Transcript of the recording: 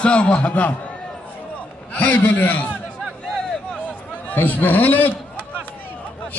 Ваҳдат. Ҳай баля. Хуш ба ҳолат.